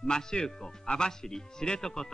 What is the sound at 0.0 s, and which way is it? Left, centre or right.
Speech, centre.